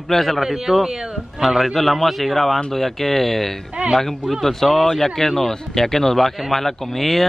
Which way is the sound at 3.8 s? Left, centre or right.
Right.